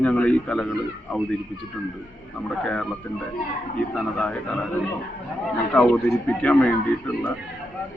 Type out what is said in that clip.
ഞങ്ങൾ ഈ കലകൾ അവതരിപ്പിച്ചിട്ടുണ്ട്. നമ്മുടെ കേരളത്തിന്റെ ഈ തനതായ കലാരൂപം ഞങ്ങൾക്ക് അവതരിപ്പിക്കാൻ വേണ്ടിയിട്ടുള്ള.